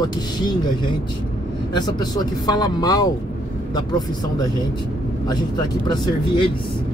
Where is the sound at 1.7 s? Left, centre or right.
Centre.